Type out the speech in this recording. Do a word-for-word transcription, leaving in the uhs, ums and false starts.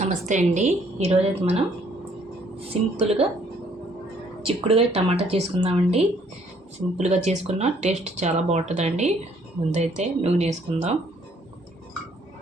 నమస్తే అండి. ఈరోజైతే మనం సింపుల్గా చిక్కుడుగా టమాటా చేసుకుందామండి. సింపుల్గా చేసుకున్న టేస్ట్ చాలా బాగుంటుందండి. ముందైతే నూనె వేసుకుందాం.